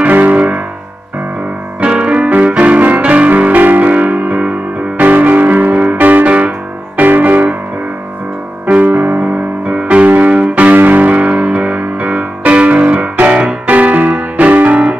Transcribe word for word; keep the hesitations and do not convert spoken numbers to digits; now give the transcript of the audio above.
(no speech)